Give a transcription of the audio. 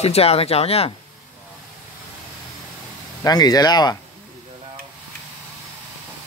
Xin chào thằng cháu nhá. Đang nghỉ giải lao à?